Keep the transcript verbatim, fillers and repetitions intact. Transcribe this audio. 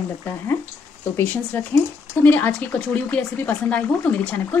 लगता है, तो पेशेंस रखें। तो मेरे आज की कचौड़ियों की रेसिपी पसंद आई हो तो मेरे चैनल को।